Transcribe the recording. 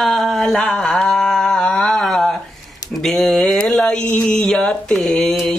भेलैयते।